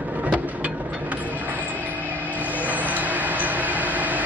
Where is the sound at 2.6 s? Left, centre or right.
Right.